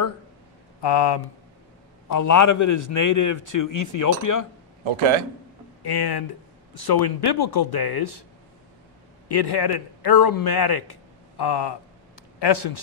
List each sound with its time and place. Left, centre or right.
0.8 s speech: left
2.0 s a man's voice: left
4.8 s a man's voice: right
5.8 s a man's voice: left
9.3 s a man's voice: left